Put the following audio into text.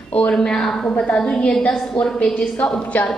और मैं आपको बता दूं ये दस्त और पेचिश का उपचार।